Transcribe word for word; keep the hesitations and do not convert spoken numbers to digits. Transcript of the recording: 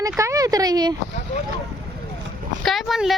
आणि काय आहे तर हे? काय बनलं?